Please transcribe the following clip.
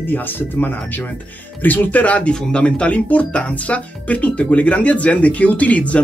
Di asset management. Risulterà di fondamentale importanza per tutte quelle grandi aziende che utilizzano